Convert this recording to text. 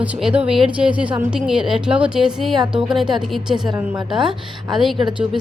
ఏదో వేడి చేసి సంథింగ్ ఎట్లాగో చేసి ఆ తోకనైతే అతికిచ్చేసారనమాట. అదే ఇక్కడ.